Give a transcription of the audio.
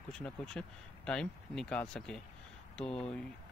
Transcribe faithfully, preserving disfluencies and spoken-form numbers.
कुछ ना कुछ टाइम निकाल सके। तो।